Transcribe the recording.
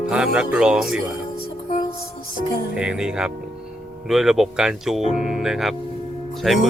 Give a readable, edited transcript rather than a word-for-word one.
ภาพนักร้องดีกว่าครับ เพลงนี้ครับ ด้วยระบบการจูนนะครับ ใช้มือ